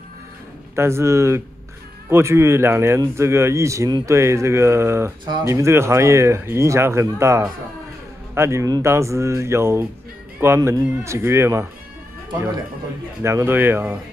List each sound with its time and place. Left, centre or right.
0.7 s speech: right
13.2 s speech: right